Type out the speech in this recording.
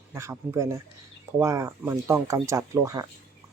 นะครับเพื่อนๆนะเพราะว่ามันต้องกำจัดโลหะ